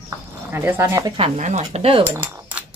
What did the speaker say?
เดี๋ยวสาวแนทไปขันหมาน้อยก่อนเด้อบัดนี้